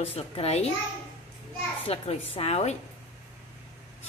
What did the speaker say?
ស្លឹកគ្រៃ ស្លឹកក្រូចសើច។